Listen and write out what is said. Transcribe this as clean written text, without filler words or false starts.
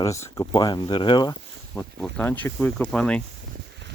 Зараз копаємо дерева. От платанчик викопаний.